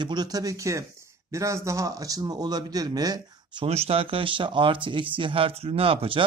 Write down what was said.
Burada tabii ki biraz daha açılma olabilir mi? Sonuçta arkadaşlar artı eksi her türlü ne yapacak?